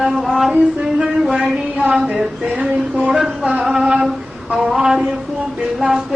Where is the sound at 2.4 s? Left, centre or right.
Right.